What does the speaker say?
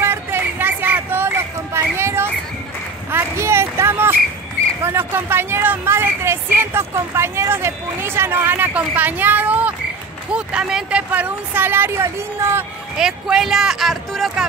Fuerte y gracias a todos los compañeros. Aquí estamos con los compañeros, más de 300 compañeros de Punilla nos han acompañado justamente por un salario lindo. Escuela Arturo